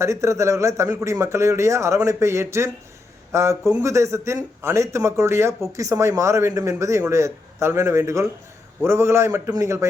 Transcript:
சரித்திர தலைவர்களை தமிழ்குடி மக்களுடைய அரவணைப்பை ஏற்று கொங்கு தேசத்தின் அனைத்து மக்களுடைய பொக்கிஷமாய் மாற வேண்டும் என்பது எங்களுடைய தாழ்மையான வேண்டுகோள். உறவுகளாய் மட்டும் நீங்கள்.